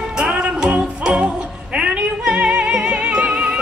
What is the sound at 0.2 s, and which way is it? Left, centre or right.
Music, centre.